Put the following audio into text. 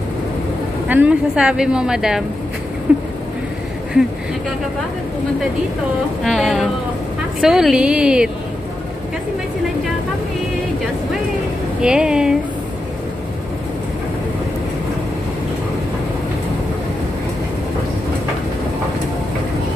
Ano masasabi mo, madam? Nakakapagod pumunta dito. Pero happy sulit. Kasi may sinadya kami. Just wait. Yes.